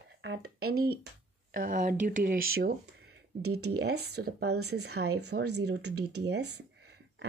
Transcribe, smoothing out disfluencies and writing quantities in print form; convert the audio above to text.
At any duty ratio dTS, so the pulse is high for 0 to dTS.